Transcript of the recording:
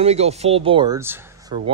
Then we go full boards for